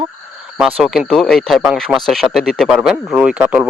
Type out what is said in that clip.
মাছও কিন্তু এই থাই পাঙ্গাস মাছের সাথে দিতে পারবেন, রুই, কাতল।